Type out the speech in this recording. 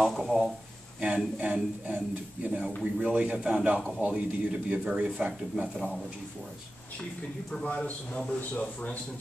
Alcohol, and you know, we really have found AlcoholEdu to be a very effective methodology for us. Chief, could you provide us some numbers, for instance,